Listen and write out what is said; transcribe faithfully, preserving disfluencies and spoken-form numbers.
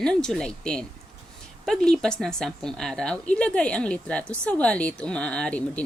Ng July ten. Paglipas ng sampung araw, ilagay ang litrato sa wallet o maaari mo din.